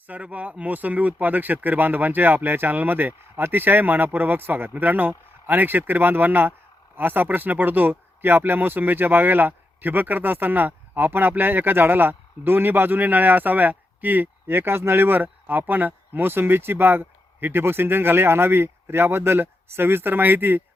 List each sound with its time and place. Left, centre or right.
0.1 s speech: right